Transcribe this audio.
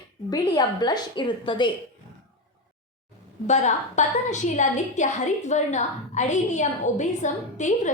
ಬಿಳಿಯ ಬ್ಲಷ್ ಇರುತ್ತದೆ. ಬರ ಪತನಶೀಲ ನಿತ್ಯ ಹರಿದ್ವರ್ಣ ಅಡೇನಿಯಂ ಒಬೇಸಮ್ ತೀವ್ರ.